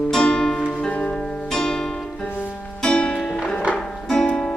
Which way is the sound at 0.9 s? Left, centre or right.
Left.